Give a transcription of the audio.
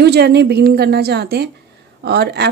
New journey beginning करना चाहते हैं और।